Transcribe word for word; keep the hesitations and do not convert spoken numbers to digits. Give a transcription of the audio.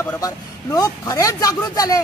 बरोबर लोक खरेच जागृत जाले.